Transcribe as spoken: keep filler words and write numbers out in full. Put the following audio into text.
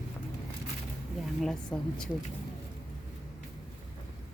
อย่างละสองชุด